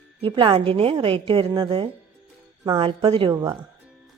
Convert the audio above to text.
ഈ പ്ലാന്റിന് റേറ്റ് വരുന്നത് 40 രൂപ.